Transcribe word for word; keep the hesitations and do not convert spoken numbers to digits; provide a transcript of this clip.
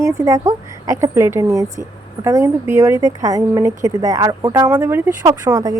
নিয়েছি দেখো, একটা প্লেটে নিয়েছি। ওটাতে কিন্তু বিয়ে বাড়িতে মানে খেতে দেয়, আর ওটা আমাদের বাড়িতে সব সময় থাকে।